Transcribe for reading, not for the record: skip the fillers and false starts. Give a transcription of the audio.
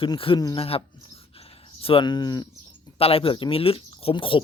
ขึ้นๆนะครับ ส่วน ตะไลเผือกจะมีรสขม